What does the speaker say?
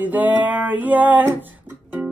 There yet?